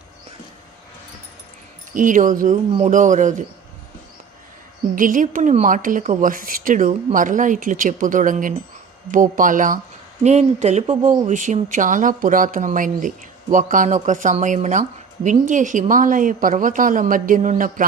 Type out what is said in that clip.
ఈరోజు మూడవ రోజు. దిలీపుని మాటలకు వశిష్ఠుడు మరలా ఇట్లు చెప్పుతొడంగెను. భూపాల, నేను తెలుపబోవు విషయం చాలా పురాతనమైనది. ఒకానొక సమయమున వింధ్య హిమాలయ పర్వతాల మధ్యనున్న